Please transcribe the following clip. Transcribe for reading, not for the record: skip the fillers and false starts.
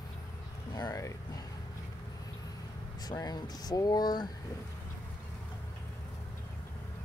All right, frame 4.